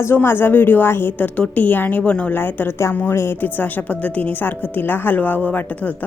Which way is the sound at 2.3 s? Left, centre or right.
Left.